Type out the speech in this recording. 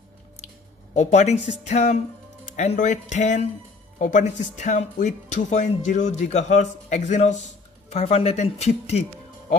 Operating system Android 10 operating system with 2.0 GHz Exynos 550.